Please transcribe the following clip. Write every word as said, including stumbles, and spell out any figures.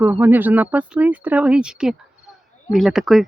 Вони вже напаслись травички біля такої.